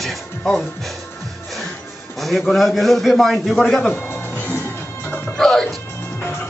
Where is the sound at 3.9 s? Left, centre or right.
Left.